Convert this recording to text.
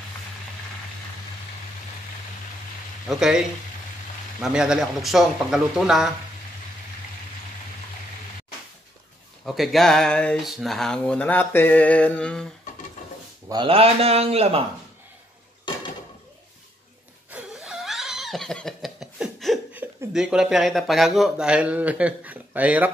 Okay. Mamaya dali ako dugsong pag naluto na. Okay guys, nahango na natin. Wala nang laman. Hindi ko na pinakita paghango dahil mahirap.